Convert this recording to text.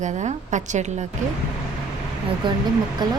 కదా పచ్చడిలోకి. అదిగోండి ముక్కలు.